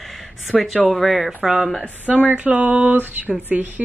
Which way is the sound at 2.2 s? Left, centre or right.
Right.